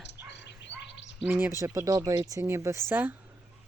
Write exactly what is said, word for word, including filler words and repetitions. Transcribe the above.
Мені вже подобається ніби все.